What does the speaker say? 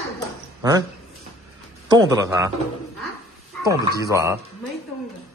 嗯，冻的了还？啊？冻的鸡爪？没冻的。